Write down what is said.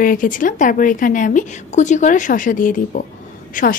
রেখেছিলাম। তারপর এখানে আমি কুচি করা শসা দিয়ে দিব। শসা।